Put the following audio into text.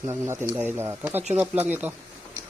Lang natin dahil kaka-tune up lang ito.